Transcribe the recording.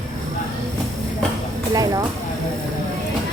เป็นไรเหรอ?